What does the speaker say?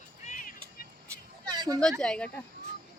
সুন্দর জায়গাটা।